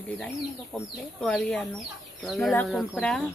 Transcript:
Realidad yo no lo compré, todavía no. No la he comprado.